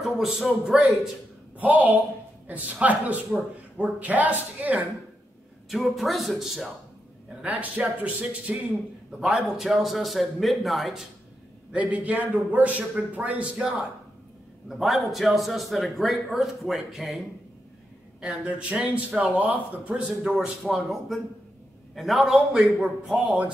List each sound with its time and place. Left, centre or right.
0.0 s a man's voice: centre
1.6 s a man's voice: right
5.7 s a man's voice: centre
7.4 s a man's voice: right
9.2 s a man's voice: centre
11.7 s a man's voice: centre
14.7 s a man's voice: centre
18.2 s a man's voice: centre
20.2 s a man's voice: centre